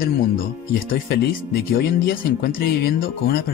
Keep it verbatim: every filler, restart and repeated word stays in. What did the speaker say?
Del mundo y estoy feliz de que hoy en día se encuentre viviendo con una persona.